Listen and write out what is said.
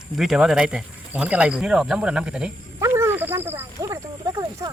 2টা বাজে রাইতে ওখান কে লাইব। নীরব, জাম্বুরার নাম কি তারে? জাম্বুরা তো জানতো ভাই, এবারে তুমি কি বেকা হয়েছো?